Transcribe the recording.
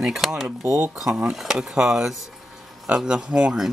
They call it a bull conch because of the horn.